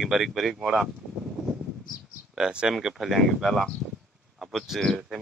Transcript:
बारीक बारीक मोड़ा। सेम के फलियां की बेला। अब सेम।